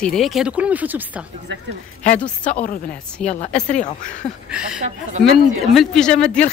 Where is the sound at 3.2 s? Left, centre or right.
Left.